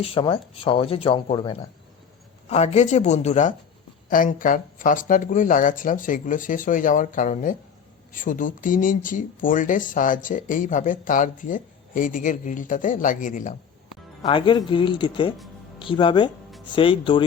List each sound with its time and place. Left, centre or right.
0.0 s speech: left
14.2 s speech: left